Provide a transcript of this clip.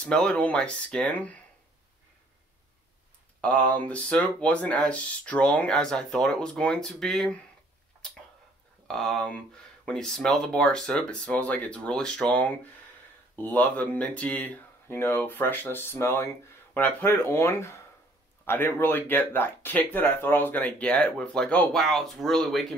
Smell it on my skin. The soap wasn't as strong as I thought it was going to be. When you smell the bar of soap, it smells like it's really strong. Love the minty, freshness smelling. When I put it on, I didn't really get that kick that I thought I was going to get with like, oh wow, it's really waking